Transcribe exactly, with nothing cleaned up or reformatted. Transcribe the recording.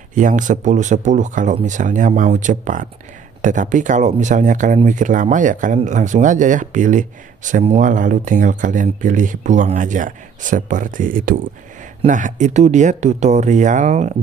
yang sepuluh sepuluh kalau misalnya mau cepat. Tetapi kalau misalnya kalian mikir lama ya kalian langsung aja ya pilih semua, lalu tinggal kalian pilih buang aja seperti itu. Nah, itu dia tutorial.